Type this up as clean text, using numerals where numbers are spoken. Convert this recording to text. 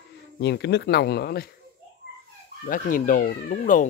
Nhìn cái nước nòng nó này. Bác nhìn đồ đúng đồ.